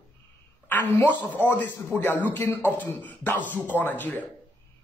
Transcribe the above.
And most of all these people, they are looking up to that zoo called Nigeria.